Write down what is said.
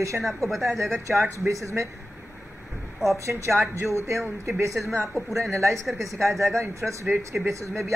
आपको बताया जाएगा, चार्ट्स बेसिस में, ऑप्शन चार्ट जो होते हैं उनके बेसिस में आपको पूरा एनालाइज करके सिखाया जाएगा। इंटरेस्ट रेट्स के बेसिस में भी।